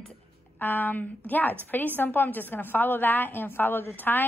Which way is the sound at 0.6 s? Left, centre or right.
Left.